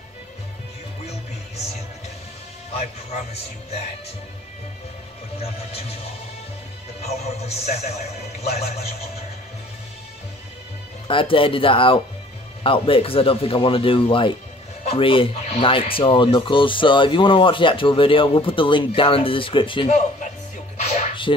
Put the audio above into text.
You will be, Seelkadoom. I promise you that. But not for too long. The power of the sapphire won't last much longer. I had to edit that out bit because I don't think I want to do like rear Knights or Knuckles. So if you want to watch the actual video, we'll put the link down in the description.